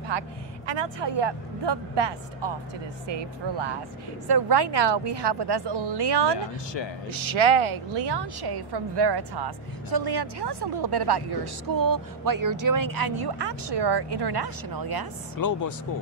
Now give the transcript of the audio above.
Pack. And I'll tell you, the best often is saved for last. So right now we have with us Leon Shea. Leon Shea from Veritas. So Leon, tell us a little bit about your school, what you're doing, and you actually are international, yes? Global school.